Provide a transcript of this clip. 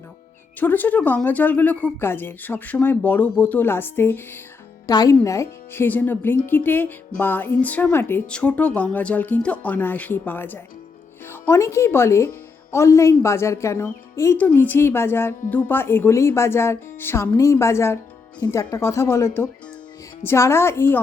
ছোট ছোট গঙ্গা জলগুলো খুব কাজের, সবসময় বড় বোতল আসতে টাইম নেয়, সেই জন্য ব্লিঙ্কিটে বা ইনস্টামার্টে ছোট গঙ্গা জল কিন্তু অনায়াসেই পাওয়া যায়। অনেকেই বলে অনলাইন বাজার কেন, এই তো নিচেই বাজার, দুপা এগোলেই বাজার, সামনেই বাজার। কিন্তু একটা কথা বলো তো, যারা এই